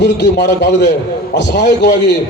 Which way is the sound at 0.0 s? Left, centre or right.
Left.